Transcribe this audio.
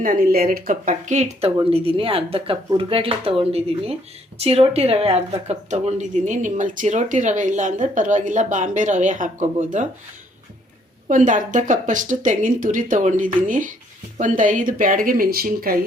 ನಾನಿಲ್ಲಿ 2 ಕಪ್ ಅಕ್ಕಿ ಹಿಟ್ಟು ತೊಗೊಂಡಿದ್ದೀನಿ, ಅರ್ಧ ಕಪ್ ಹುರ್ಗಡ್ಲೆ ತೊಗೊಂಡಿದ್ದೀನಿ, ಚಿರೋಟಿ ರವೆ ಅರ್ಧ ಕಪ್ ತೊಗೊಂಡಿದ್ದೀನಿ. ನಿಮ್ಮಲ್ಲಿ ಚಿರೋಟಿ ರವೆ ಇಲ್ಲ ಅಂದರೆ ಪರವಾಗಿಲ್ಲ, ಬಾಂಬೆ ರವೆ ಹಾಕ್ಕೋಬೋದು. ಒಂದು ಅರ್ಧ ಕಪ್ಪಷ್ಟು ತೆಂಗಿನ ತುರಿ ತೊಗೊಂಡಿದ್ದೀನಿ, ಒಂದು 5 ಬ್ಯಾಡಗಿ ಮೆಣಸಿನ್ಕಾಯಿ.